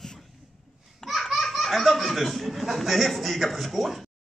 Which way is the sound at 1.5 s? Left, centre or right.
Centre.